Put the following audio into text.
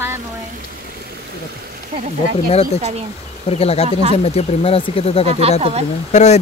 Vos primero te Porque la Katherine se metió primero, así que te toca tirarte primero. Pero